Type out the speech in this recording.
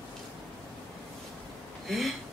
え？